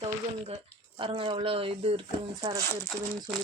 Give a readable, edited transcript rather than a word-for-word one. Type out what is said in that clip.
1000க்கு. பாருங்கள் எவ்வளோ இது இருக்குதுன்னு, சரக்கு இருக்குதுன்னு சொல்லி.